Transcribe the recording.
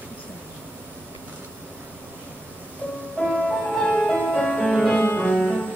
(no speech)